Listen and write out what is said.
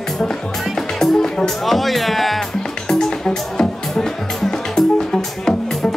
Oh yeah.